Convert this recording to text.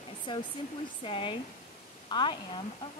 So simply say, I am a